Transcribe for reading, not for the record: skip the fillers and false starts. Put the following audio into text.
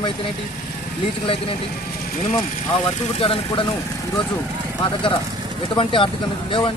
అయితేనేంటి, బ్లీచింగ్లు అయితేనేంటి, minimum ఆ వర్కులు చేయడానికి కూడాను ఈరోజు మా దగ్గర ఎటువంటి ఆర్థిక నిధులు లేవండి.